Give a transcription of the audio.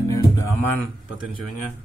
Ini udah aman potensionya.